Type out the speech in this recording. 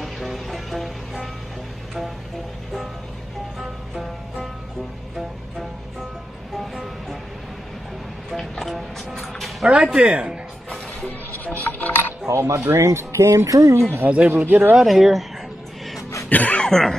All right then. All my dreams came true. I was able to get her out of here.